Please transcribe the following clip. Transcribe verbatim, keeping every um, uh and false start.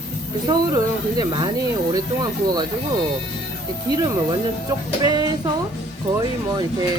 서울은 굉장히 많이 오랫동안 구워가지고 기름을 완전 쪽 빼서 거의 뭐 이렇게.